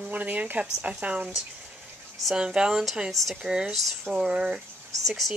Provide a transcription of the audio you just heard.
One of the endcaps, I found some Valentine's stickers for $60.